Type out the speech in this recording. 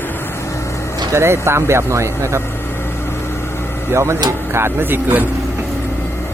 จะได้ตามแบบหน่อยนะครับ เดี๋ยวมันสิขาดมันสิเกิน